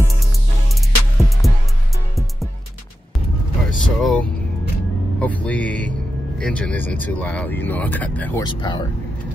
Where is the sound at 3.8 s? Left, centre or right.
Centre.